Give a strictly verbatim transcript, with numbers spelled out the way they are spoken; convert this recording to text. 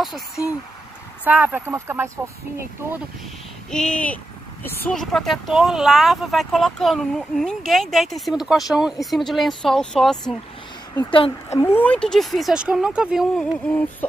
Assim, sabe? A cama fica mais fofinha e tudo. E, e suja o protetor, lava, vai colocando. Ninguém deita em cima do colchão, em cima de lençol só assim. Então, é muito difícil. Acho que eu nunca vi um, um,